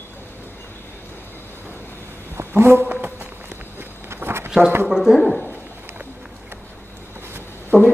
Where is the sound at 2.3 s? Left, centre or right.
Right.